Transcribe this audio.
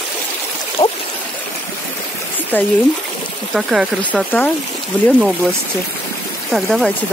Оп! Стоим. Вот такая красота в Ленобласти. Так, давайте.